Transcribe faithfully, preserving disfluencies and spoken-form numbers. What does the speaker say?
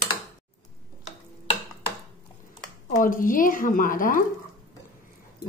और ये हमारा।